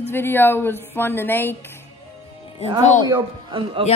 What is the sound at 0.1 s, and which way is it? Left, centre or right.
A woman's voice, centre.